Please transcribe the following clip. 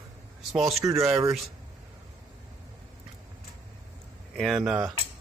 Small screwdrivers and